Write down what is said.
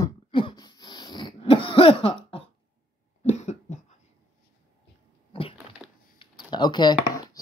Okay.